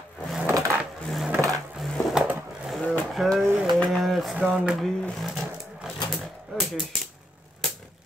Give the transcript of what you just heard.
Okay, and it's going to be okay.